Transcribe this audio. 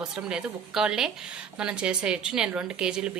అవసరం లేదు, ఒక్కళ్ళే మనం చేసేయచ్చు. నేను 2 కేజీలు.